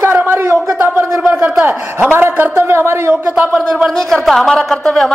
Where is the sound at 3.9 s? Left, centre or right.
Centre.